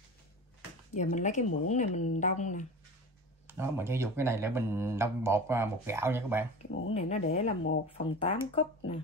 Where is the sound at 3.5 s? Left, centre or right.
Centre.